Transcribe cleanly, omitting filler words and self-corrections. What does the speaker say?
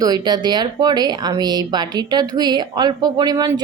দইটা দেওয়ার পরে আমি এই বাটিটা ধুয়ে অল্প পরিমাণ।